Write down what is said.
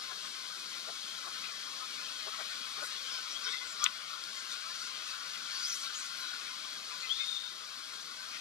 (no speech)